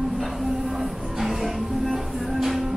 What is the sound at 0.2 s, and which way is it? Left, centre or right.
Music, centre.